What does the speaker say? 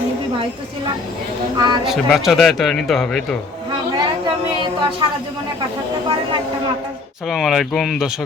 বিবাহিত ছিলাম। আর সে বাচ্চা দেয় তো নিতে হবে, এই তো। হ্যাঁ ভাই, একটা মেয়ে তো আর সারা জীবন একা থাকতে পারে না, একটা মাথা। আসসালামু আলাইকুম দর্শক।